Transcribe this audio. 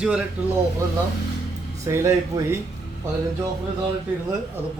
വരെയിട്ടുള്ള ഓഫറെല്ലാം സെയിലായി പോയി. 15 ഓഫർ ഇതാണ് ഇട്ടിരുന്നത്, അത്.